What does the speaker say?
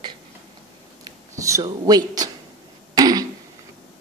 So wait.